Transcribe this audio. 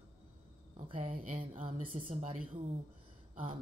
Okay, and this is somebody who